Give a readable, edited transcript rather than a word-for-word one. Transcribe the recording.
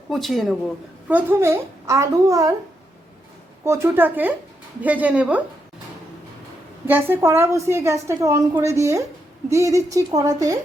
কুচিয়ে নেব। প্রথমে আলু আর কচুটাকে ভেজে নেব। গ্যাসে কড়া বসিয়ে গ্যাসটাকে অন করে দিয়ে দিচ্ছি কড়াতে।